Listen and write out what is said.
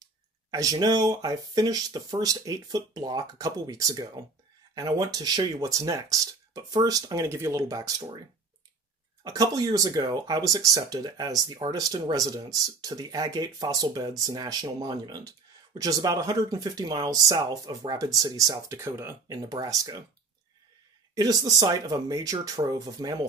As you know, I finished the first 8-foot block a couple weeks ago, and I want to show you what's next, but first I'm going to give you a little backstory. A couple years ago, I was accepted as the artist in residence to the Agate Fossil Beds National Monument, which is about 150 miles south of Rapid City, South Dakota, in Nebraska. It is the site of a major trove of mammal